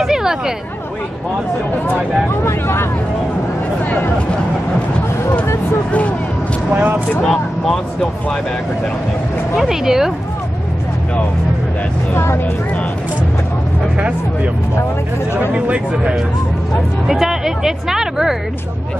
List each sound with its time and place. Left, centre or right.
0.0 s hubbub: centre
2.4 s speech: left
5.9 s speech: left
6.7 s speech: right
7.2 s speech: centre
9.6 s speech: centre
12.1 s speech: left
13.9 s speech: right
15.5 s speech: centre
17.1 s speech: centre